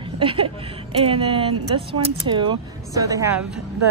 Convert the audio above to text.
And then this one too. So they have the